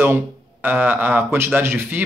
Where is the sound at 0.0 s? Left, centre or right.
Right.